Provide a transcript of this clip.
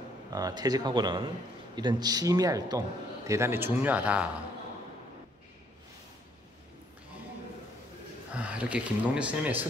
퇴직하고는 이런 취미 활동 대단히 중요하다. 이렇게 김동민 스님의.